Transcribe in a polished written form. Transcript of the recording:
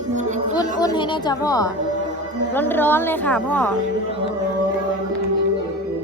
อุ่นๆ ให้แน่จ้ะพ่อ ร้อนๆ เลยค่ะพ่อ